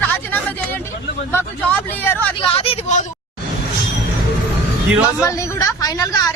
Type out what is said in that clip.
రాజీనామా చేయండి, మాకు జాబ్లు ఇయ్యరు, అది కాదు ఇది పోదు. మమ్మల్ని కూడా ఫైనల్ గా.